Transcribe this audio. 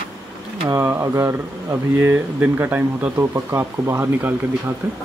अगर अभी ये दिन का टाइम होता तो पक्का आपको बाहर निकाल के दिखाते।